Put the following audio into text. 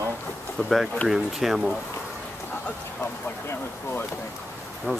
The Bactrian camel. My camera's full, I think. That was